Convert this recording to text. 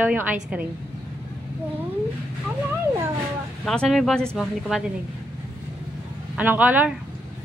Yung ice cream. Green and yellow. Lakasan mo yung boses mo, hindi ko madinig. Anong color?